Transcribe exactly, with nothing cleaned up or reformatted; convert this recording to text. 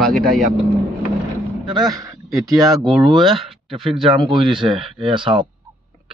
কেইটা ইয়াত। এতিয়া গৰুৱে ট্ৰেফিক জাম কৰি দিছে, এয়া চাওক।